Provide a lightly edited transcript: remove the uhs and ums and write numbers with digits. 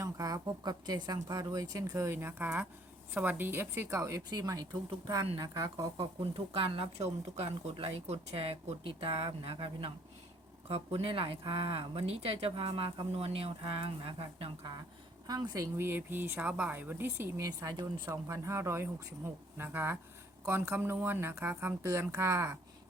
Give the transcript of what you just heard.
น้องคะพบกับเจสังพารวยเช่นเคยนะคะ สวัสดี FC เก่า FC ใหม่ทุกทุกท่านนะคะ ขอขอบคุณทุกการรับชมทุกการกดไลค์กดแชร์กดติดตามนะคะพี่น้อง ขอบคุณในหลายค่ะ วันนี้ใจจะพามาคำนวณแนวทางนะคะพี่น้องคะห้างเสง VIP เช้าบ่ายวันที่ 4 เมษายน 2566 นะคะ ก่อนคำนวณนะคะคำเตือนค่ะ